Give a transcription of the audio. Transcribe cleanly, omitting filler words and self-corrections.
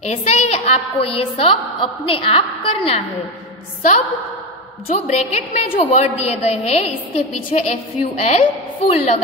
ऐसे ही आपको ये सब अपने आप करना है। सब जो ब्रैकेट में जो वर्ड दिए गए हैं इसके पीछे FUL full लगा।